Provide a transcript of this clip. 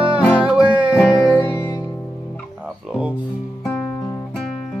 Highway of love.